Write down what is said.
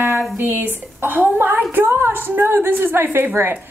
Have these, oh my gosh, no, this is my favorite.